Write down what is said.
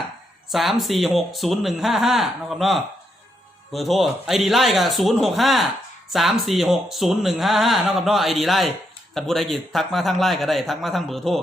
3460155นะครับเนาะ เบอร์โทร ID ไลน์ก็065 346 0155นะครับเนาะ ID ไลน์ท่านผู้ใดกิทักมาทางไลน์ก็ได้ทักมาทางเบอร์โทร